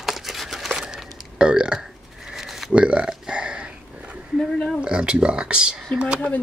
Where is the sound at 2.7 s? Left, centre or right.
Right.